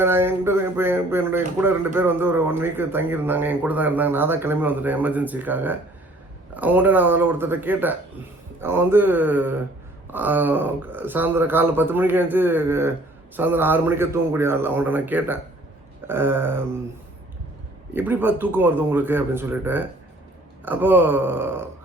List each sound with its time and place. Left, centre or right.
0.0 s speech: centre
17.9 s speech: centre